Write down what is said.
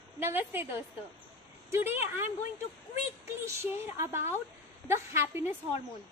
Namaste dosto. Today I am going to quickly share about the happiness hormone.